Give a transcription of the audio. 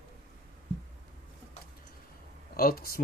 Alt kısmı.